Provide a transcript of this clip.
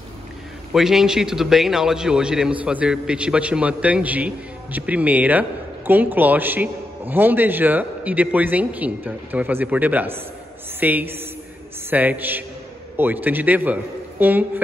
Oi gente, tudo bem? Na aula de hoje iremos fazer petit battement tendu de primeira, com cloche, rond de jambe e depois em quinta. Então vai fazer por debraço. 6, 7, 8. Tendu devant. 1,